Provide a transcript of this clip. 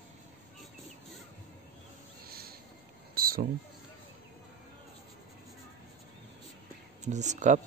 So this cup.